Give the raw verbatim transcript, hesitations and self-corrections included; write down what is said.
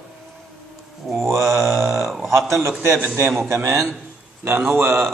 وحاطين له كتاب قدامه كمان لأن هو.